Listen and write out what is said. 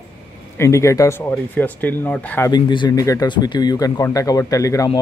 indicators, or if you are still not having these indicators with you, you can contact our Telegram.